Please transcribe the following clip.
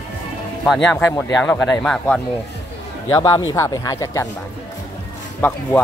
ตอนยามไข่มดแดงเราก็ได้มาก่อนหมู่ เดี๋ยวบ่าวมีพาไปหาจักจั่นบาด บักบัว